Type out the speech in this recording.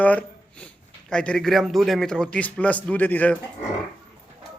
काहीतरी ग्रॅम दूध आहे मित्र, 30+ दूध आहे तिचं.